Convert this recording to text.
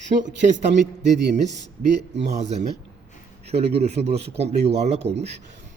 Şu kestamit dediğimiz bir malzeme. Şöyle görüyorsunuz, burası komple yuvarlak olmuş.